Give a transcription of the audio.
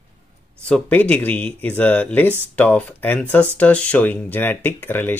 So pedigree is a list of ancestors showing genetic relationship.